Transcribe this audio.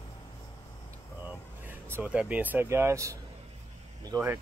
So with that being said, guys, let me go ahead.